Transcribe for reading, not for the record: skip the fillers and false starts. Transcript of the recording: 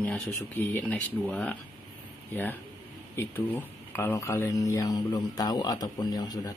Suzuki Nex 2 ya. Itu kalau kalian yang belum tahu ataupun yang sudah